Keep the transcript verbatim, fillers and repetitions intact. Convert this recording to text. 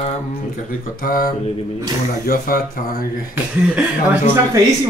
Mm, qué rico está. Como las gyozas están... Además que están feísimos.